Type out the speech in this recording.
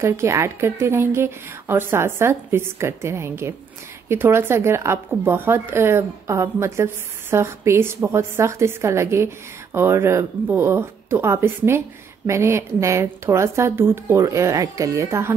करके ऐड करते रहेंगे और साथ साथ विस्क करते रहेंगे। ये थोड़ा सा अगर आपको बहुत मतलब सख्त पेस्ट बहुत सख्त इसका लगे और वो तो आप इसमें मैंने थोड़ा सा दूध और ऐड कर लिया था। हम।